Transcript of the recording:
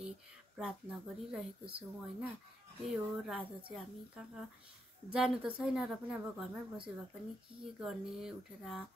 प्रार्थना गरिरहेको छौँ होइन। त्यही हो। र आज चाहिँ हामी कहाँ कहाँ जानु त छैन, र पनि अब घरमै बसे भए पनि के के गर्ने उठेर।